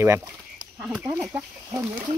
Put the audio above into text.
Nhiêu em? Hai cái này chắc hơn nửa ký.